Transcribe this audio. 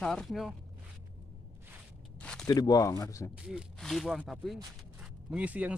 Seharusnya itu dibuang harusnya. Dibuang, tapi mengisi yang